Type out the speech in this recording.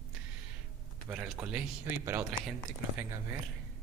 Para el colegio y para otra gente que nos venga a ver.